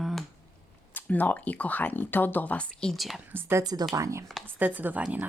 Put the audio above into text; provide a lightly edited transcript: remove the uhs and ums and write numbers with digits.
No i kochani, to do Was idzie. Zdecydowanie, zdecydowanie.